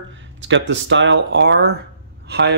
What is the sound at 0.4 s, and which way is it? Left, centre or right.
Speech, right.